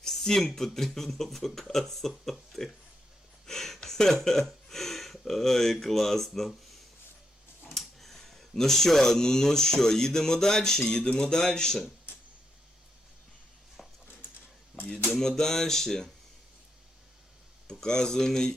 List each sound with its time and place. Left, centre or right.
0.0 s a sound: centre
0.3 s speech: centre
3.4 s a sound: centre
5.8 s speech: centre
7.8 s speech: centre
10.8 s a sound: centre
11.2 s speech: centre
15.1 s speech: centre
17.7 s speech: centre